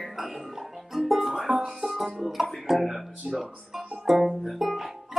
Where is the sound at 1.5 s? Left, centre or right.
Centre.